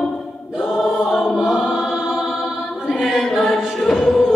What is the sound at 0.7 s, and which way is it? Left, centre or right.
Music, centre.